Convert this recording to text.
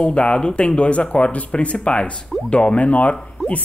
Soldado tem dois acordes principais, Dó menor e